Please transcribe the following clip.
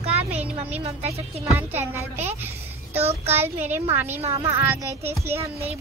का मेरी मम्मी ममता शक्तिमान चैनल पे। तो कल मेरे मामी मामा आ गए थे, इसलिए हम मेरी।